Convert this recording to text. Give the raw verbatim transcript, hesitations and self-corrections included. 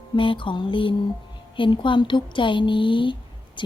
แม่ของลินเห็นความทุกข์ใจนี้